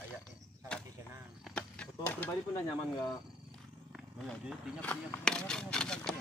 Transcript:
Foto pribadi pun udah nyaman nggak? Jadi tinyap.